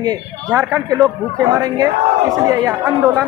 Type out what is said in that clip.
झारखंड के लोग भूखे मरेंगे, इसलिए यह आंदोलन।